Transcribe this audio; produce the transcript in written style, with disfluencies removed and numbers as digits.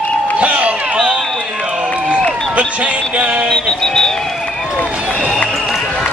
Hell on Wheels, the Chain Gang.